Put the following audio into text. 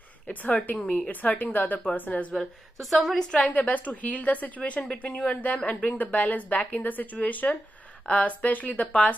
It's hurting me. It's hurting the other person as well. So someone is trying their best to heal the situation between you and them and bring the balance back in the situation, especially the past.